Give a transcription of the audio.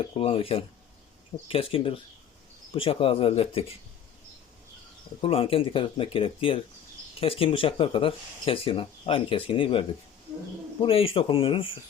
Kullanırken çok keskin bir bıçak ağzı elde ettik. Kullanırken dikkat etmek gerek. Diğer keskin bıçaklar kadar keskin. Aynı keskinliği verdik. Buraya hiç dokunmuyoruz.